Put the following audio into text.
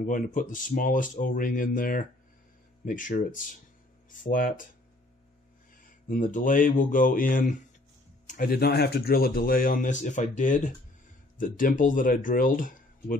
I'm going to put the smallest O-ring in there, make sure it's flat. Then the delay will go in. I did not have to drill a delay on this. If I did, the dimple that I drilled would